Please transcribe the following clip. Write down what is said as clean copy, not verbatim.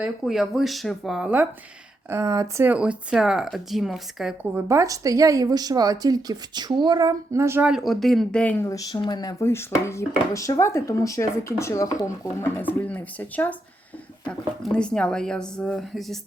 Яку я вишивала. Це оця дімовська, яку ви бачите. Я її вишивала тільки вчора. На жаль, один день лише у мене вийшло її повишивати, тому що я закінчила хомку, у мене звільнився час. Так, не зняла я зі.